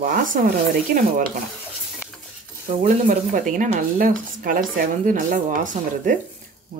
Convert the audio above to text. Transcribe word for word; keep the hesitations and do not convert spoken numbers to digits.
வாசம் வர வரைக்கும் நம்ம வறுக்கணும். இப்போ உளுந்து பருப்பு பார்த்திங்கன்னா நல்லா கலர் செவந்து நல்லா வாசம் வருது.